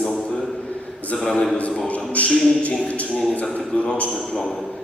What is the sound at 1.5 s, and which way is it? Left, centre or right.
A man's voice, left.